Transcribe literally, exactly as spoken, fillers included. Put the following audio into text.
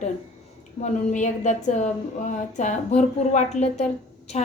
म्हणून मी एकदाच चा भरपूर वाटलं तर छान.